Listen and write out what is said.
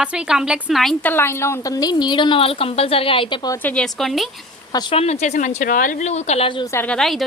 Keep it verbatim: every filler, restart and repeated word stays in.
Vasavi complex ninth లైన్లో ఉంటుంది. Need ఉన్న వాళ్ళు కంపల్సరీగా అయితే పర్చేజ్ చేసుకోండి. ఫస్ట్ వన్ వచ్చేసి మంచి royal blue colour చూసారు కదా, ఇది.